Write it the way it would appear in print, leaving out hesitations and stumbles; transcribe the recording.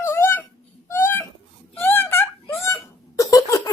หิวยังหิวยังหิวยังครับ